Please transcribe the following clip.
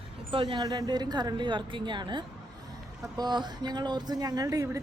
ഇപ്പോൾ ഞങ്ങൾ രണ്ടുപേരും കറന്റ്ലി വർക്കിംഗ് ആണ്. അപ്പോൾ ഞങ്ങൾ ഓർത്ത് ഞങ്ങളുടെ ഇവിടെ.